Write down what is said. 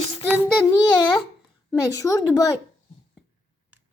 Üstünde niye meşhur Dubai?